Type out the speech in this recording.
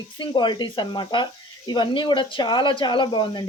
Mixing qualities అన్నమాట. ఇవన్నీ కూడా చాలా చాలా బాగుందండి.